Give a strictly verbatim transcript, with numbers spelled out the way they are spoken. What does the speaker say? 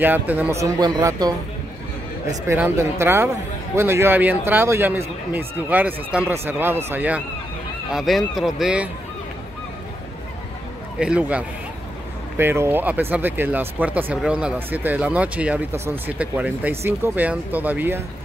Ya tenemos un buen rato esperando entrar. Bueno, yo había entrado, ya mis, mis lugares están reservados allá adentro de el lugar. Pero a pesar de que las puertas se abrieron a las siete de la noche y ahorita son siete cuarenta y cinco, vean todavía.